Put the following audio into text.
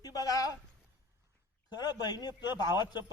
ती बघा, खरं बहिणीचं भावाचं.